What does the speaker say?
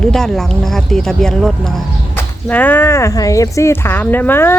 หรือด้านหลังนะคะ ตีทะเบียนรถนะคะ นะให้ FC ถามได้มา